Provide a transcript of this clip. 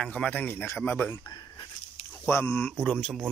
เข้ามาทางนี้นะครับ มาเบิ่งความอุดมสมบูรณ์